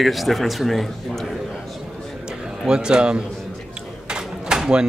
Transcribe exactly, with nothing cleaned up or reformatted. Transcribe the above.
Biggest difference for me. What um, when.